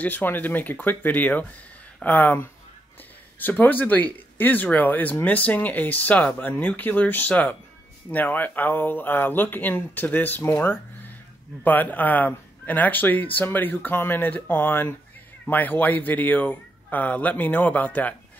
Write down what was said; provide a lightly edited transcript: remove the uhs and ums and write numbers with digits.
Just wanted to make a quick video. Supposedly, Israel is missing a sub, a nuclear sub. Now, I'll look into this more, but, and actually somebody who commented on my Hawaii video let me know about that.